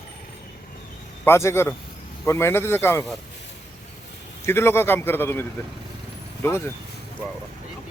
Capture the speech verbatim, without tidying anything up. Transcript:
पाच एकर, पण मेहनतीचं काम आहे फार. किती लोक काम करता तुम्ही तिथे? दोघंच आहे? वा वा.